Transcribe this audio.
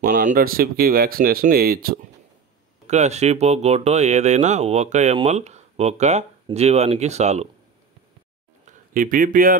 మన 100 షీప్కి వ్యాక్సినేషన్ వేయచ్చు. ఒక్క షీపో గోటో ఏదైనా 1 ml ఒక్క జీవానికి చాలు. ఈ PPR.